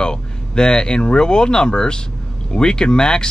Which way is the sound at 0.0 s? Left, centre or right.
Left.